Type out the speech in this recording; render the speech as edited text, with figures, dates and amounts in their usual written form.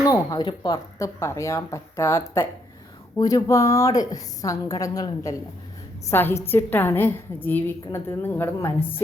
അവർ പുറത്ത് പറയാൻ പറ്റാത്ത ഒരുപാട് സങ്കടങ്ങളുണ്ടല്ലോ, സഹിച്ചിട്ടാണ് ജീവിക്കണത്. നിങ്ങൾ.